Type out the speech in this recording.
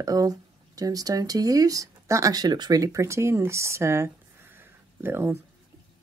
Little gemstone to use. That actually looks really pretty in this little